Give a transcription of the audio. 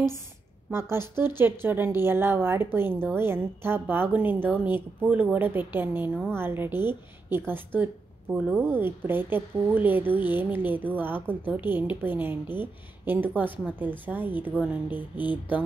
మా కస్తూరి చెట్టు చూడండి ఎలా వాడిపోయిందో, ఎంత బాగుండిందో. మీకు పూలు కూడా పెట్టాను నేను ఆల్రెడీ ఈ కస్తూరి పూలు. ఇప్పుడైతే పువ్వు లేదు, ఏమీ లేదు, ఆకులతోటి ఎండిపోయినాయండి. ఎందుకోసమో తెలుసా? ఇదిగోనండి ఈ దొంగ.